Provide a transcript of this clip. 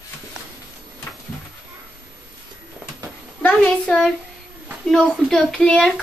Dan is er nog de kleerkast.